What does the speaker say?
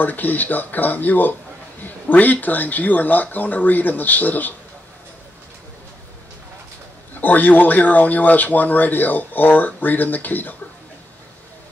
FloridaKeys.com. You will read things you are not going to read in the Citizen, or you will hear on US 1 Radio, or read in the Keynote.